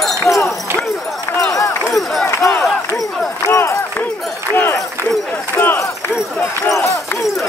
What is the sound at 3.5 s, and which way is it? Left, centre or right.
Run, left.